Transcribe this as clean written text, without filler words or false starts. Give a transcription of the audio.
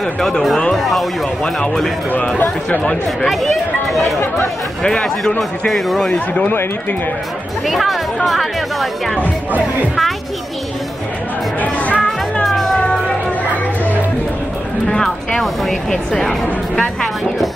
To tell the world how you are 1 hour late to an official launch event. Yeah, she don't know. She said you don't know. She don't know anything. Eh. 林浩的错，他没有跟我讲。Hi Kitty。Hello。很好，现在我终于可以吃了。刚才拍完一轮。